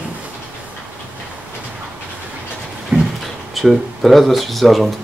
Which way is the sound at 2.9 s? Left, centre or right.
Right.